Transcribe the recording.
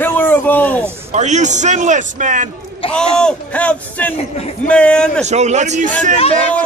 Pillar of all. Are you sinless, man? All have sinned, man. So let's. What have you sinned, man?